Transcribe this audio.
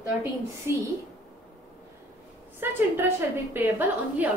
13C, such interest shall be payable only out.